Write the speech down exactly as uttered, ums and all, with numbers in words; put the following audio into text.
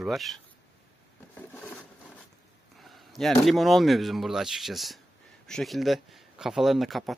Var. Yani limon olmuyor bizim burada açıkçası. Bu şekilde kafalarını kapat.